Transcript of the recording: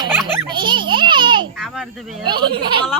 আবার দেবে। কলা।